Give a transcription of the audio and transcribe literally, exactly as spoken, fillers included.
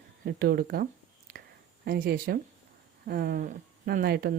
ഇട്ട് കൊടുക്കാം. അതിനുശേഷം നന്നായിട്ടൊന്ന്.